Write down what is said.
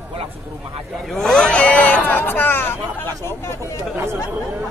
Gua langsung ke rumah aja. Yoi, cocok. Nggak sombong. Langsung ke rumah.